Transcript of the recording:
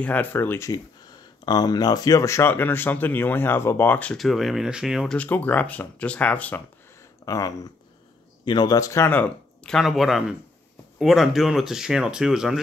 Had fairly cheap. Now, if you have a shotgun or something, you only have a box or two of ammunition, you know, just go grab some. Just have some. You know, that's kind of what I'm doing with this channel too, is I'm